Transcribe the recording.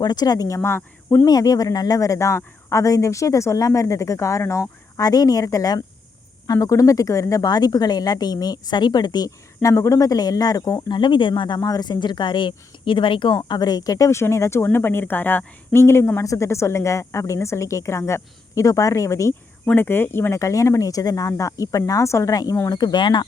உடச்சிடாதீங்கம்மா. உண்மையாகவே அவர் நல்லவர் தான். அவர் இந்த விஷயத்த சொல்லாமல் இருந்ததுக்கு காரணம், அதே நேரத்தில் நம்ம குடும்பத்துக்கு இருந்த பாதிப்புகளை எல்லாத்தையுமே சரிப்படுத்தி நம்ம குடும்பத்தில் எல்லாருக்கும் நல்ல விதமாக தாம்மா அவர் செஞ்சுருக்காரு. இது வரைக்கும் அவர் கெட்ட விஷயம்னு ஏதாச்சும் ஒன்று பண்ணியிருக்காரா? நீங்களும் உங்கள் மனசை தொட்டு சொல்லுங்கள் அப்படின்னு சொல்லி கேட்குறாங்க. இதோ பார் ரேவதி, உனக்கு இவனை கல்யாணம் பண்ணி வச்சது நான் தான். இப்போ நான் சொல்கிறேன், இவன் உனக்கு வேணாம்.